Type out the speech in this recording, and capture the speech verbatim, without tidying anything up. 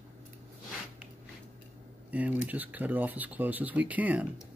And we just cut it off as close as we can.